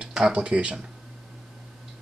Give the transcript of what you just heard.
Application.